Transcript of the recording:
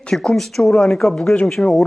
뒤꿈치 쪽으로 하니까 무게중심이